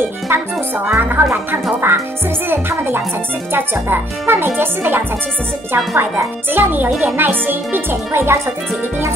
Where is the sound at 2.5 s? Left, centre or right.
Right.